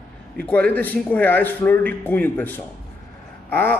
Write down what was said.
E R$ 45 flor de cunho, pessoal. A